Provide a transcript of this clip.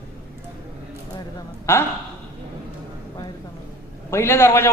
हा, पहिले दरवाजा.